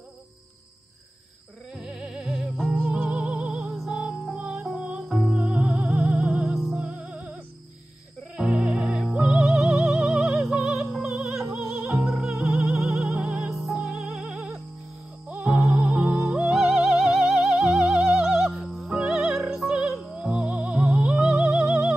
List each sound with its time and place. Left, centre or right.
1.7 s music: centre
2.2 s music: centre
5.8 s music: centre
6.8 s music: right
8.4 s music: centre
8.9 s music: centre
11.4 s music: right
12.4 s music: centre
16.5 s music: centre
20.9 s music: centre
21.2 s music: centre